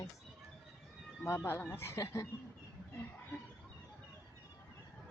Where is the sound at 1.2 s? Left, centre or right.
Left.